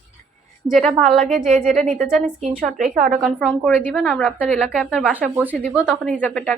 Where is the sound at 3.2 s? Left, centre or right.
Centre.